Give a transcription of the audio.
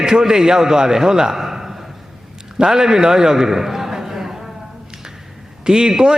ထိုးတဲ့ရောက်သွားတယ်ဟုတ်လား။နားလည်ပြီနော်ယောဂီတို့။ဒီကွမ်း။